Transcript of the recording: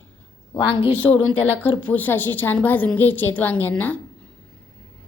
वांगी सोडून त्याला खरपूस अशी छान भाजून घ्यायची आहेत वांग्यांना.